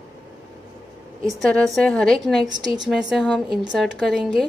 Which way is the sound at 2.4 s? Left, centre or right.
Centre.